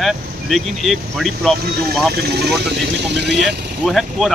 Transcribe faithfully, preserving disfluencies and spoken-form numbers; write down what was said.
है, लेकिन एक बड़ी प्रॉब्लम जो वहाँ पे मुगल रोड पर देखने को मिल रही है वो है कोहरा।